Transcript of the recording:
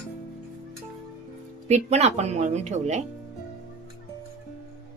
पीठ पण आपण मळून ठेवलंय.